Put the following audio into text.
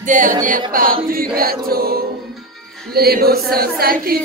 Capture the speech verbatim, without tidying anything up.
Dernière part du gâteau, les bosseurs sacrifiés.